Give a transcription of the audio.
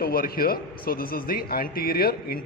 Over here, so this is the anterior